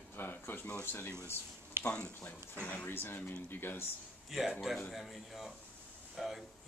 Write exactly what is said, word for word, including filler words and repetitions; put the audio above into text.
Uh, Coach Miller said he was fun to play with for that reason. I mean, do you guys? Yeah, definitely. I mean, you know, uh,